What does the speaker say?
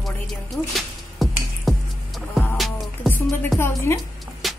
ବଢ଼େଇ ଦିଅନ୍ତୁ। କେତେ ସୁନ୍ଦର ଦେଖାଯାଉଛି ନା?